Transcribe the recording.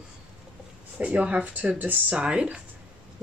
But you'll have to decide.